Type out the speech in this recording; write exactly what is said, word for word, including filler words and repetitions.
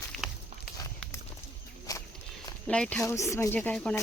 Light house म्हणजे काय कोणाला?